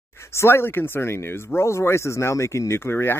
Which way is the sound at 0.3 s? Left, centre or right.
Left.